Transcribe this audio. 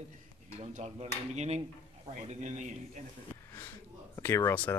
If you don't talk about it in the beginning, I put it in the end. Okay, we're all set up.